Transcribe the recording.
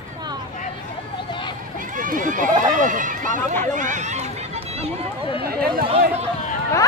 Bỏ bóng lại luôn hả?